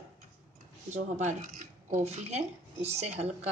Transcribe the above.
जो हमारी कॉफ़ी है उससे हल्का।